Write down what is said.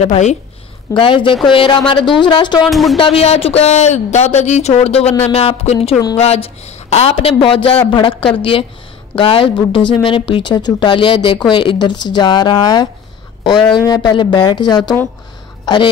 भाई। गाइस देखो ये रहा हमारा दूसरा स्टोन, बुड्ढा भी आ चुका है। दादाजी छोड़ दो वरना मैं आपको नहीं छोड़ूंगा आज, आपने बहुत ज़्यादा भड़क कर दिए। गाइस बुड्ढे से मैंने पीछा छुटा लिया है, देखो ये इधर से जा रहा है और अभी मैं पहले बैठ जाता हूँ। अरे।